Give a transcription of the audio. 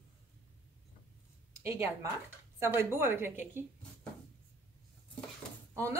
Également. Ça va être beau avec le kaki. On